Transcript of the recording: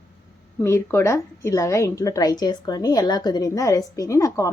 మీరు కూడా ఇలాగా ఇంట్లో ట్రై చేసుకొని ఎలా కుదిరిందో ఆ రెసిపీని నాకు.